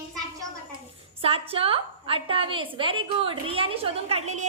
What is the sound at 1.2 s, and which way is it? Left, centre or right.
A woman's voice, right.